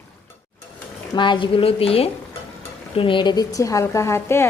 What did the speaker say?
মাছগুলো দিয়ে একটু নেড়ে দিচ্ছি হালকা হাতে।